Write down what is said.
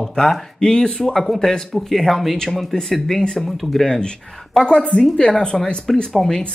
Tá? E isso acontece porque realmente é uma antecedência muito grande. Pacotes internacionais, principalmente,